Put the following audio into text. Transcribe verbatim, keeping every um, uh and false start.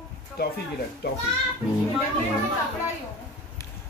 Toffee गिरा toffee.